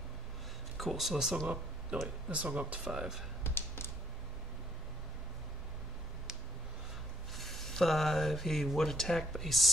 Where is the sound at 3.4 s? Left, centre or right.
Left.